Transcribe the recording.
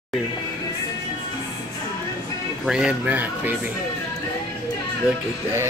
Grand Mac, baby. Look at that.